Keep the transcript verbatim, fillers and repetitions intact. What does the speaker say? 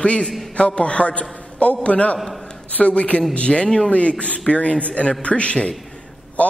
Please help our hearts open up so we can genuinely experience and appreciate.